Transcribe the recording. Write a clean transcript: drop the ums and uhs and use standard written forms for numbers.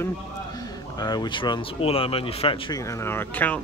Which runs all our manufacturing and our accounts.